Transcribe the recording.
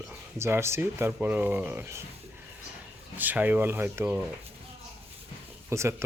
Jersey, তারপর সাইওয়াল হয়তো 75।